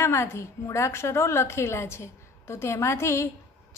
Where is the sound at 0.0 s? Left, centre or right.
Left.